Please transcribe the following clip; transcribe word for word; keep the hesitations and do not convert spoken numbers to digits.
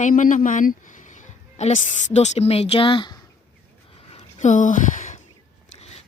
Ayman naman, alas dos y media. So,